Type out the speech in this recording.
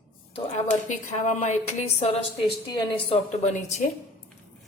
તો આ બરફી ખાવામાં એટલી સરસ, ટેસ્ટી અને સોફ્ટ બની છે.